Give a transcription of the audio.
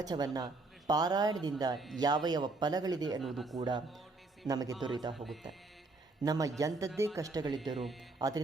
ಕವಚವನ್ನು ಪಾರಾಯಣದಿಂದ ಯಾವ ಯಾವ ಫಲಗಳಿದೆ ಅನ್ನುವುದು ಕೂಡ ನಮಗೆ ದೊರೆಯುತ್ತಾ ಹೋಗುತ್ತೆ. ನಮ್ಮ ಎಂಥದ್ದೇ ಕಷ್ಟಗಳಿದ್ದರೂ ಅದರಿಂದ.